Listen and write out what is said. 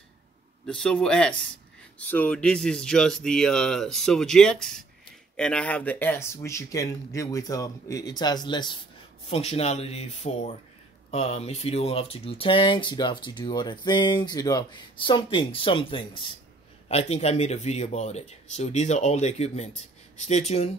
The Sovo S. So this is just the Sovo GX, and I have the S, which you can deal with. It has less functionality for if you don't have to do tanks, you don't have to do other things, you don't have some things. I think I made a video about it. So these are all the equipment. Stay tuned.